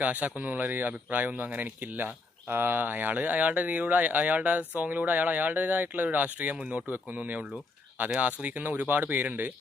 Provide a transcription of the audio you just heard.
കാശാക്കുന്നു എന്നുള്ളൊരു അഭിപ്രായമൊന്നും അങ്ങനെ എനിക്കില്ല. അയാൾ അയാളുടെ രീതിയിലൂടെ, അയാളുടെ സോങ്ങിലൂടെ അയാൾ അയാളുടേതായിട്ടുള്ള ഒരു രാഷ്ട്രീയം മുന്നോട്ട് വെക്കുന്നു എന്നേ ഉള്ളൂ. അത് ആസ്വദിക്കുന്ന ഒരുപാട് പേരുണ്ട്.